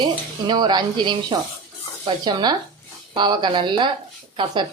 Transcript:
இன்னும் ஒரு 5 நிமிஷம் வச்சோம்னா பாவக்காய் நல்லா கசப்பு.